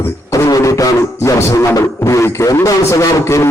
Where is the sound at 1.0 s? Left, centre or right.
Left.